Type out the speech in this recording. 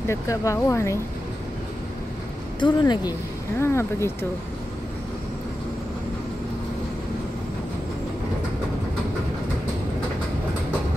Dekat bawah ni turun lagi. Ha, begitu.